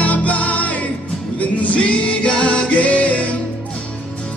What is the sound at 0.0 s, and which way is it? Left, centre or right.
Music, left.